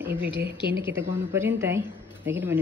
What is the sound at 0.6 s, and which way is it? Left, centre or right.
Speech, right.